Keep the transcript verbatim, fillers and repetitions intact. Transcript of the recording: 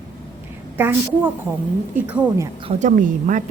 การคั่วของ Eco เนี่ยเขาจะมีมาต